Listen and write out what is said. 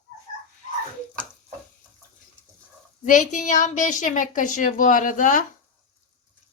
Zeytinyağım 5 yemek kaşığı bu arada.